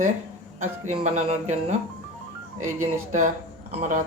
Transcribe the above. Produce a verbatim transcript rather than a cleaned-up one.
Ice cream বানানোর জন্য এই জিনিসটা আমার।